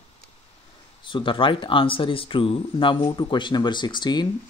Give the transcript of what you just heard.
So the right answer is true. Now move to question number 16.